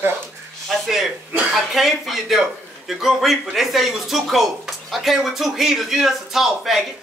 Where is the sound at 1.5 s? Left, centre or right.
Centre.